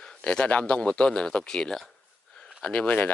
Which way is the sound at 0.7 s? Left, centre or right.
Left.